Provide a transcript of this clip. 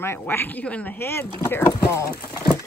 Might whack you in the head. Be careful.